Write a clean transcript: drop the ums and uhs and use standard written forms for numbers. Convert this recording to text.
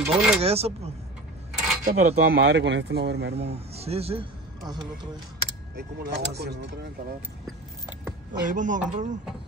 Doble que eso, pues. Pero toda madre con esto no va a haber merma. Sí. Hazlo otra vez. Ahí cómo la haces con la otra en el taladro. Ahí vamos a comprarlo.